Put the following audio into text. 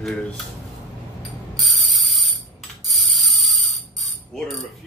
Is order a few.